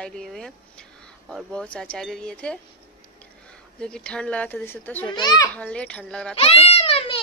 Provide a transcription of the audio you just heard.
लिए हुए हैं और बहुत सारा चाय ले लिए थे, जो कि ठंड लगा था जैसे, तो स्वेटर भी पहन लिए, ठंड लग रहा था तो।